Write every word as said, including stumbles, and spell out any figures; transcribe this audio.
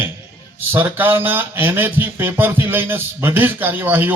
સરકારના એનેથી પેપરથી લઈને બધી જ કાર્યવાહીઓ.